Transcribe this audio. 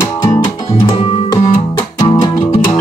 (no speech)